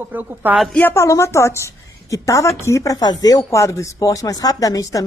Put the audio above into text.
Preocupado. E a Paloma Tocci, que estava aqui para fazer o quadro do esporte, mas rapidamente também.